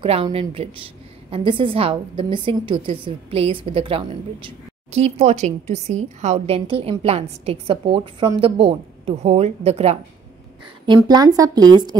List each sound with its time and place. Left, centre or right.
0.0 s a woman's voice: right